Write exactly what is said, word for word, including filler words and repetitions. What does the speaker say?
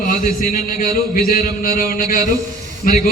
ఆది సీనన్న గారు, విజయరమణారావు అన్న గారు, మరి.